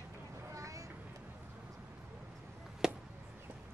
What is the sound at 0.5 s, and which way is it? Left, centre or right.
Vehicle, right.